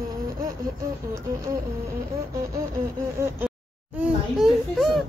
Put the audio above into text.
Na imperfeição.